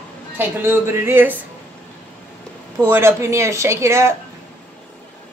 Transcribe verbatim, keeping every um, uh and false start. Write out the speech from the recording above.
Take a little bit of this, pour it up in there, shake it up.